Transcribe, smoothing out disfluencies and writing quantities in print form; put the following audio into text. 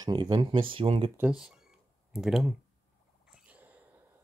Event-Mission gibt es wieder.